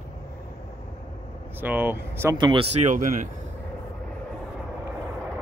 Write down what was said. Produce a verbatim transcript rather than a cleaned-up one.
So something was sealed in it.